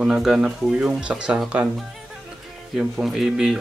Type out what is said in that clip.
Nagana po yung saksakan. Yung pong AB.